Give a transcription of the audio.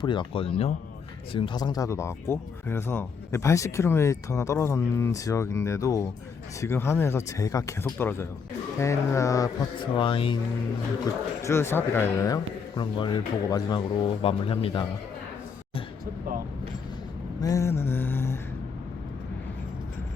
불이 났거든요. 지금 사상자도 나왔고, 그래서 80km나 떨어진 지역인데도 지금 하늘에서 재가 계속 떨어져요. 테일러 포트와인 굿즈샵이라 해야 되나요? 그런 걸 보고 마지막으로 마무리합니다. 미쳤다. 네네네.